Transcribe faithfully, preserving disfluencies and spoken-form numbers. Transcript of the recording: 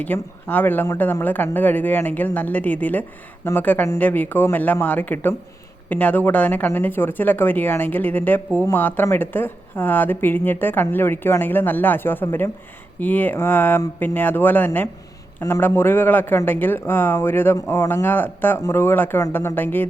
ആ വെള്ളം കൊണ്ട് നമ്മൾ കണ്ണ് കഴുകുകയാണെങ്കിൽ നല്ല രീതിയിൽ നമുക്ക് കണ്ണിൻ്റെ വീക്കവും എല്ലാം മാറിക്കിട്ടും. പിന്നെ അതുകൂടാതെ തന്നെ കണ്ണിന് ചൊറിച്ചിലൊക്കെ വരികയാണെങ്കിൽ ഇതിൻ്റെ പൂ മാത്രം എടുത്ത് അത് പിഴിഞ്ഞിട്ട് കണ്ണിലൊഴിക്കുകയാണെങ്കിൽ നല്ല ആശ്വാസം വരും. ഈ പിന്നെ അതുപോലെ തന്നെ നമ്മുടെ മുറിവുകളൊക്കെ ഉണ്ടെങ്കിൽ, ഒരുവിധം ഉണങ്ങാത്ത മുറിവുകളൊക്കെ ഉണ്ടെന്നുണ്ടെങ്കിൽ.